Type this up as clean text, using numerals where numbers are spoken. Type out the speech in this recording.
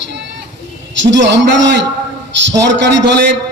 শুধু আমরা নয়, সরকারি দলের।